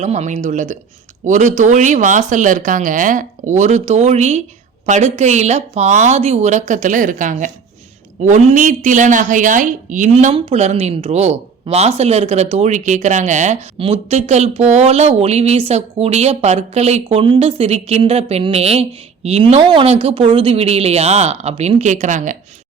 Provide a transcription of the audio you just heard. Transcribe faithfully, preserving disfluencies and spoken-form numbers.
அமைந்துள்ளது. ஒரு தோழி வாசல்ல இருக்காங்க, ஒரு தோழி படுக்கையில பாதி உறக்கத்துல இருக்காங்க. ஒன்னி திலநகையாய் இன்னம் புலர்நின்றோ. வாசல்ல இருக்கிற தோழி கேட்குறாங்க, முத்துக்கள் போல ஒளி வீசக்கூடிய பற்களை கொண்டு சிரிக்கின்ற பெண்ணே, இன்னும் உனக்கு பொழுது விடியலையா அப்படின்னு கேட்குறாங்க.